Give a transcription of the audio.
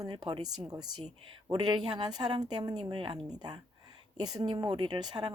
버리신 것이 우리를 향한 사랑 때문임을 압니다. 예수님은 우리를 사랑.